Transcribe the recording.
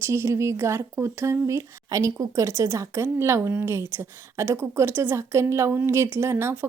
हिरवीगार कोथिंबीर आणि कुकरचं झाकण लावून घ्यायचं. आता कुकरचं झाकण लावून घेतलं ना,